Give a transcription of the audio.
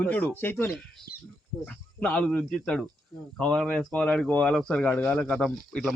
ఉంచుడు. చేతితోనే. నాలుగు ఉంచిస్తాడు. కవర్ వేసుకోవాలని పోవాలి, ఒకసారి అడగాలి కథం ఇట్లా.